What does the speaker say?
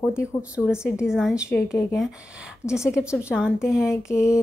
बहुत ही खूबसूरत से डिज़ाइन शेयर किए गए हैं। जैसे कि आप सब जानते हैं कि।